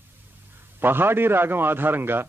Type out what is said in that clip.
పహాడీ రాగం ఆధారంగా.